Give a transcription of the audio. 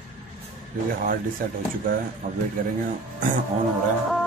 तो ये hard reset हो चुका है, अब वेट करेंगे, ऑन हो रहा है।